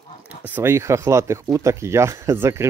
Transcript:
Своих хохлатых уток я закрываю.